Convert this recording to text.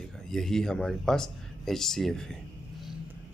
यही हमारे पास HCF है।